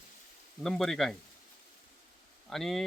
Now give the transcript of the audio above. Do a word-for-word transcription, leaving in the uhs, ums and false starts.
Number एक आहे आणि.